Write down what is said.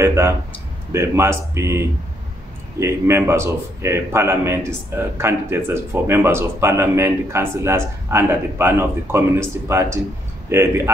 Whether there must be members of parliament, candidates for members of parliament, councillors under the banner of the Communist Party. The